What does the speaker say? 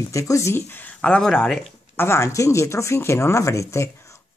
Così a lavorare avanti e indietro finché non avrete.